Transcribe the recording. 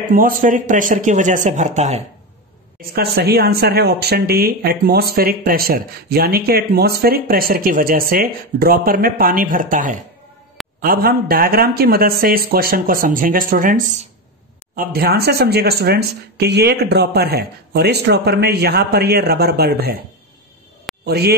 Atmospheric pressure की वजह से भरता है। इसका सही आंसर है option D, atmospheric pressure, यानी कि एटमॉस्फेरिक प्रेशर की वजह से ड्रॉपर में पानी भरता है। अब हम डायग्राम की मदद से इस क्वेश्चन को समझेंगे स्टूडेंट्स। अब ध्यान से समझिएगा स्टूडेंट्स कि ये एक ड्रॉपर है और इस ड्रॉपर में यहां पर ये रबर बल्ब है और ये।